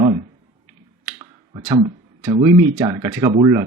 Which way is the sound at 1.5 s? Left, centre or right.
Centre.